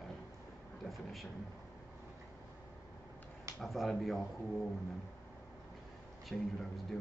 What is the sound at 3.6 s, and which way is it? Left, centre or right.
Speech, centre.